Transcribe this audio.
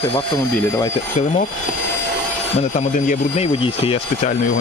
В автомобілі. Давайте килимок. У мене там один є брудний водійський, я спеціально його.